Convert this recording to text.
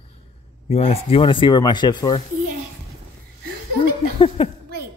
You want to see where my ships were? Yeah. Wait.